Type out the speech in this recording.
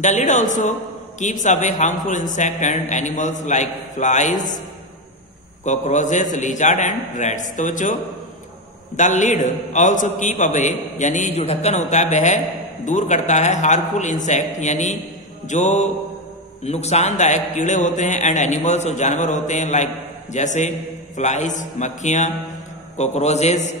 The lid also keeps away harmful insect and animals like flies, cockroaches, lizard and rats. तो बच्चों the lid also keep away यानी जो ढक्कन होता है वह दूर करता है हार्मफुल इंसेक्ट यानी जो नुकसानदायक कीड़े होते हैं, एंड एनिमल्स और जानवर होते हैं, लाइक जैसे फ्लाइज मक्खियां, कॉकरोचेस।